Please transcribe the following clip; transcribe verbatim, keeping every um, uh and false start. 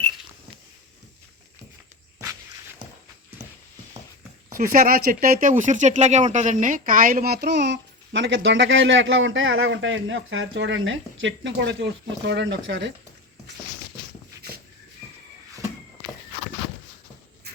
చూసారా, చెట్టు అయితే ఉసిరి చెట్లాగే ఉంటుందండి. కాయలు మాత్రం మనకి దొండకాయలు ఎట్లా ఉంటాయి అలా ఉంటాయండి. ఒకసారి చూడండి, చెట్టును కూడా చూసు చూడండి ఒకసారి.